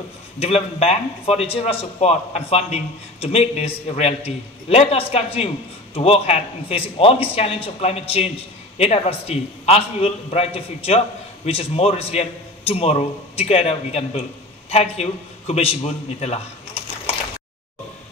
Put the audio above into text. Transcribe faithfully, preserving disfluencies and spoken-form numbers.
Development Bank for the generous support and funding to make this a reality. Let us continue to work hard in facing all these challenges of climate change in adversity as we build a brighter future which is more resilient tomorrow. Together we can build. Thank you. Khublei shibun, mitela.